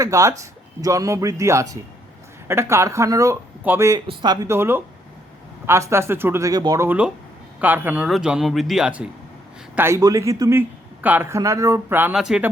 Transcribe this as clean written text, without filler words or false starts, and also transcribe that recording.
গাছ জন্মবৃদ্ধি আছে। একটা কারখানারও কবে স্থাপিত হলো, আস্তে আস্তে ছোটো থেকে বড় হলো, কারখানারও জন্মবৃদ্ধি আছে। তাই বলে কি তুমি কারখানারও প্রাণ আছে এটা?